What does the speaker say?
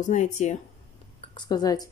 Знаете, как сказать,